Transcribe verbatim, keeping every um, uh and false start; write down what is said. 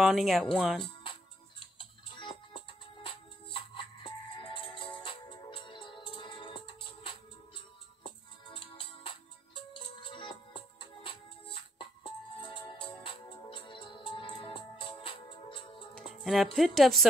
Awning at one. And I picked up some.